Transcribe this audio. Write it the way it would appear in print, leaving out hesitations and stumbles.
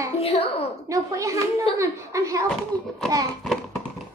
No. No, put your hand on them. I'm helping you there.